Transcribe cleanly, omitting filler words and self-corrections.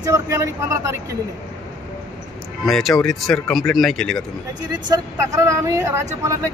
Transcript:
त्याच्यावर पेनाने 15 तारीख केलेली आहे. मग याच्यावर सर कंप्लेंट नाही केली का तुम्ही? त्याची रीतसर तक्रार आम्ही राज्यपालांना.